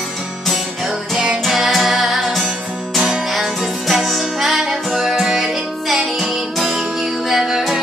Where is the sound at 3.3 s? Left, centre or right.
Centre.